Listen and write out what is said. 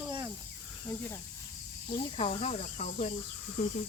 งามนั่นสิล่ะมันมีเขาเฮาดอกเขาเพิ่น